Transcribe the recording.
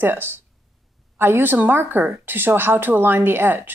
This. I use a marker to show how to align the edge.